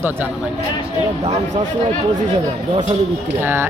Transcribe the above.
জানান আগে। এটা দাম চাচ্ছি ভাই 25,000, 10 হলে বিক্রি হবে।